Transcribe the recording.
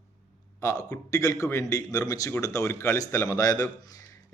കുട്ടികൾക്ക് വേണ്ടി നിർമ്മിച്ചു കൊടുത്ത ഒരു കളിസ്ഥലം, അതായത്